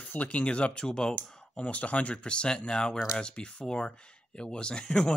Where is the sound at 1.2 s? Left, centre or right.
Left.